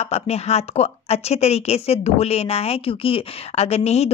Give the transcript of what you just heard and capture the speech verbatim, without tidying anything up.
आप अपने हाथ को अच्छे तरीके से धो लेना है, क्योंकि अगर नहीं।